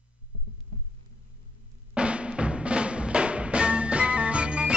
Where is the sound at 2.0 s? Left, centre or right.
Right.